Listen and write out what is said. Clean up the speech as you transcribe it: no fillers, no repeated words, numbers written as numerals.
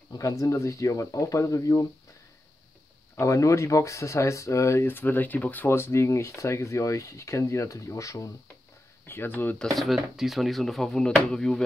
Und kann sein, dass ich die irgendwann auch bald review. Aber nur die Box, das heißt, jetzt wird gleich die Box vor uns liegen. Ich zeige sie euch. Ich kenne sie natürlich auch schon. Also, das wird diesmal nicht so eine verwunderte Review werden.